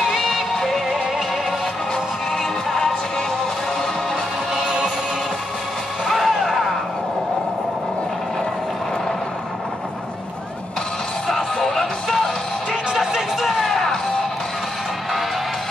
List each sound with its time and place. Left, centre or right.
0.1 s music: centre
6.0 s music: centre
11.2 s music: centre
12.9 s music: centre
13.6 s music: centre